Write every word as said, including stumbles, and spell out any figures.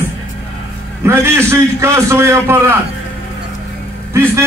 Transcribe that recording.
Навішують касовий апарат. Після